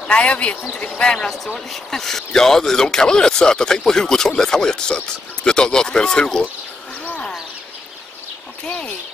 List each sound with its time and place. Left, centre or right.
0.1 s speech: left
1.3 s speech: centre
7.1 s a sound: left
8.6 s speech: left